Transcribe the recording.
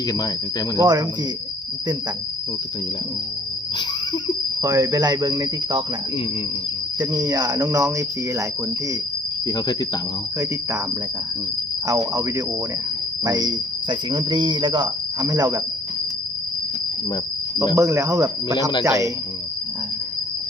ຂຶ້ນມາຕັ້ງແຕ່ມື້ ເວົ້າແລ້ວມັນຊິตื้นตัน ໂອ້ ตื้นตันอีกแລ້ວ ໂອ້ ຂ້ອຍໄປໄລ່ເບິ່ງໃນຕິກຕັອກນະ จะมีน้องๆ FC หลายคนที่ ที่เขาเคยติดตามเฮา เคยติดตาม แล้วก็เอาวิดีโอเนี่ยไปใส่เสียงดนตรี แล้วก็ทำให้เราแบบ ແບບ ເບິ່ງແລ້ວເຮົາແບບປະທັບໃຈ ມີແຮງບັນດານໃຈ.